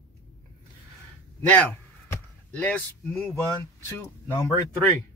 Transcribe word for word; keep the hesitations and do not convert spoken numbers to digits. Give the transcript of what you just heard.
Now, let's move on to number three.